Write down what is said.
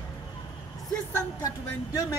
682 mètres.